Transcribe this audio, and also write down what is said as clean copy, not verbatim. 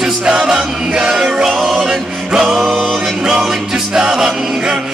To Stavanger, rolling, rolling, rolling to Stavanger.